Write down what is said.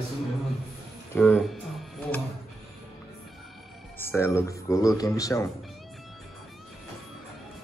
Isso mesmo, mano. Deixa eu ver. Porra. Cê é louco, ficou louco, hein, bichão?